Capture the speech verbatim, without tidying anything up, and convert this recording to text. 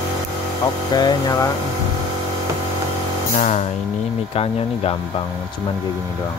Oke, nyala. Nah, ini mikanya nih gampang, cuman kayak gini doang.